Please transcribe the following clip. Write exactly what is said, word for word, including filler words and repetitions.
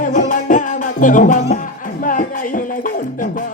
அம்மா கையில கொண்டு.